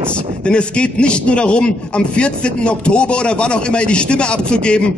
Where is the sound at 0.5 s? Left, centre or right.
Left.